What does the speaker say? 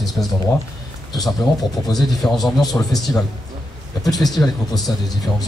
Espèces d'endroits, tout simplement pour proposer différentes ambiances sur le festival. Il y a peu de festivals qui proposent ça, des différentes